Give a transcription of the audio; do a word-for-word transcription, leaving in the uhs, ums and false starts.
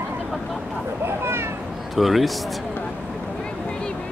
Tourist.